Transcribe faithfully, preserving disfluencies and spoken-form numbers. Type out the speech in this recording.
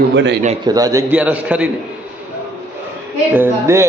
બનાવી નાખ્યો તો આજે અગિયારસ ખરી ને દે.